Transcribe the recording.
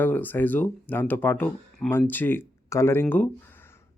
Size, దాంతోపాటు మంచి colouring.